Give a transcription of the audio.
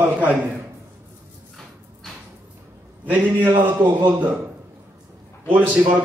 Βαλκάνια. Δεν είναι η Ελλάδα του 80. Όλες οι